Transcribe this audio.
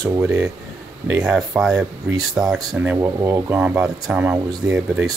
Over there. They had fire restocks and they were all gone by the time I was there, but they